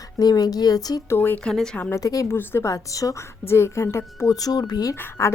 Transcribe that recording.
নেমে গিয়েছি। তো এখানে সামনে থেকেই বুঝতে পারছো যে এখানটা প্রচুর ভিড়। আর